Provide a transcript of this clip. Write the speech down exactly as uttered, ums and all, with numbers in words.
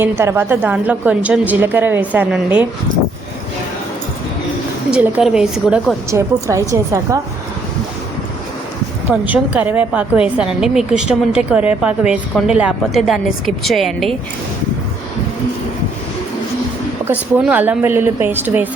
తర్వాత దాంట్లో కొంచెం జీలకర్ర వేసానండి. జీలకర్ర వేసి కూడా కొంచెంసేపు ఫ్రై చేశాక కొంచెం కరివేపాకు వేసానండి. మీకు ఇష్టం ఉంటే కరివేపాకు వేసుకోండి, లేకపోతే దాన్ని స్కిప్ చేయండి. ఒక స్పూను అల్లం వెల్లుల్లి పేస్ట్ వేసాను.